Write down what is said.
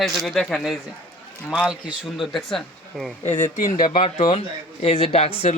এই যে দেখেন, এই যে মাল কি সুন্দর দেখছেন, এই যে তিনটা বাটন, এই যে ডাক্সের।